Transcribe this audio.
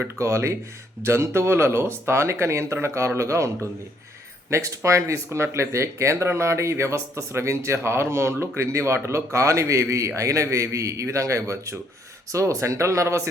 పెట్టుకోవాలి, జంతువులలో స్థానిక నియంత్రణకారులుగా ఉంటుంది. నెక్స్ట్ పాయింట్ తీసుకున్నట్లయితే కేంద్ర నాడీ వ్యవస్థ స్రవించే హార్మోన్లు క్రింది వాటిలో కానివేవి, అయినవేవి, ఈ విధంగా ఇవ్వచ్చు. So central nervous